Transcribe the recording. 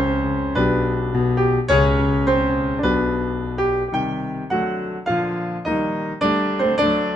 (no speech)